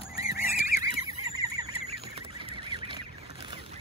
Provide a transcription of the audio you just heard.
(no speech)